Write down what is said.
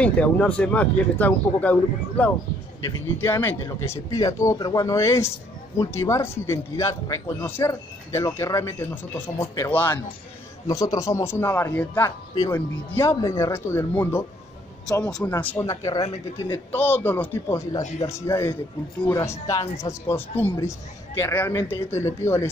Aunarse más, ya que está un poco cada uno por su lado. Definitivamente, lo que se pide a todo peruano es cultivar su identidad, reconocer de lo que realmente nosotros somos peruanos. Nosotros somos una variedad, pero envidiable en el resto del mundo. Somos una zona que realmente tiene todos los tipos y las diversidades de culturas, danzas, costumbres, que realmente esto le pido al